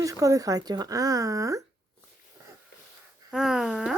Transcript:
Колихать його. А. А.